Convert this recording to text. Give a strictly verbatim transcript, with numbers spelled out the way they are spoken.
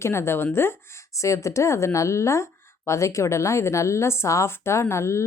அதை வந்து சேர்த்துட்டு அதை நல்லா வதக்கி விடலாம். இது நல்லா சாஃப்டாக நல்லா.